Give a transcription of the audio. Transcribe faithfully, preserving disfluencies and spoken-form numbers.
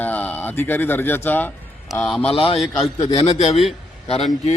अधिकारी दर्जाचा आम्हाला एक आयुक्त देण्यात यावी, कारण की.